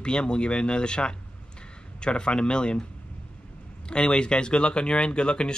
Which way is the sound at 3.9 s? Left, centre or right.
Left.